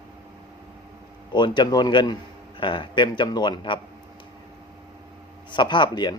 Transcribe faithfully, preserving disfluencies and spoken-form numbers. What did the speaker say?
โอนจำนวนเงินเต็มจำนวนครับ สภาพเหรียญ